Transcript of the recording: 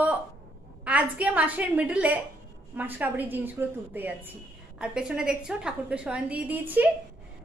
আজকে মাসের মিডলে মাসকাবারি জিনিসগুলো তুলতে যাচ্ছি। আর পেছনে দেখছো ঠাকুরকে শয়ন দিয়ে দিয়েছি।